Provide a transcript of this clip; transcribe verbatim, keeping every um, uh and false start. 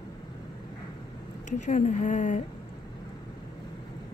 They're trying to hide.